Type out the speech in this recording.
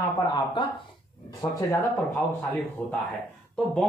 पर आपका सबसे ज्यादा प्रभावशाली होता है। तो।